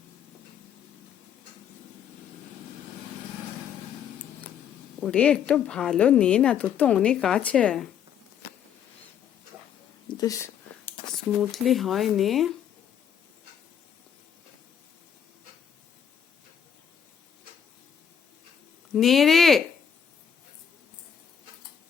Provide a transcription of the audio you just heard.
ওরে একটু ভালো নে না, তোর তো অনেক আছে। স্মুথলি হয়, নে। নে রে।